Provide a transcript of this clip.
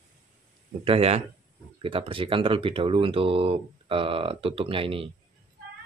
Mudah ya. Kita bersihkan terlebih dahulu untuk tutupnya ini.